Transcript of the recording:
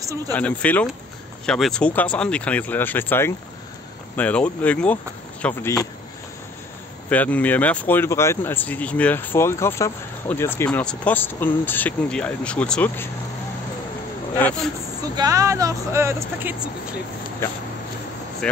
Eine Empfehlung. Ich habe jetzt Hokas an, die kann ich jetzt leider schlecht zeigen. Naja, da unten irgendwo. Ich hoffe, die werden mir mehr Freude bereiten, als die, die ich mir vorgekauft habe. Und jetzt gehen wir noch zur Post und schicken die alten Schuhe zurück. Er hat uns sogar noch das Paket zugeklebt. Ja.